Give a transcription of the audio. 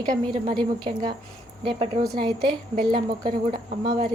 ఇక మీరు మరీ ముఖ్యంగా రేపటి రోజున అయితే బెల్లం మొక్కను కూడా అమ్మవారి.